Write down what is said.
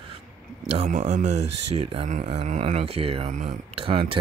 I'm a shit. I don't care. I'm a contact.